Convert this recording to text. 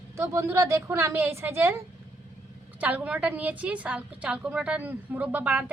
তো বন্ধুরা দেখুন, আমি এই সাইজের চাল কুমড়োটা নিয়েছি। চাল কুমড়োটা মুরব্বা বানাতে।